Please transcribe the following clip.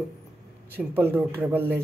Simple दो treble ले।